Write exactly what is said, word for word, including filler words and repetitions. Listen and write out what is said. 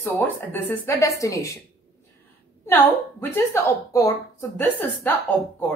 Source, this is the destination. Now, which is the opcode? So this is the opcode.